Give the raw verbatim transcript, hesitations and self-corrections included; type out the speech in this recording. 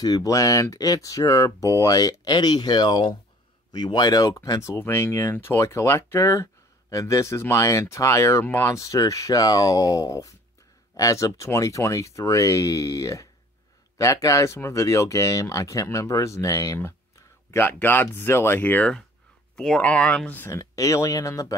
YouTube land, it's your boy Eddie Hill, the White Oak, Pennsylvanian toy collector, and this is my entire monster shelf as of twenty twenty-three. That guy's from a video game. I can't remember his name. We got Godzilla here, four arms, an alien in the back.